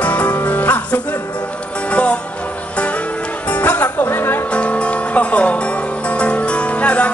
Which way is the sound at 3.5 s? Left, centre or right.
Left.